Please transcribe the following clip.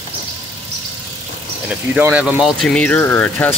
And if you don't have a multimeter or a test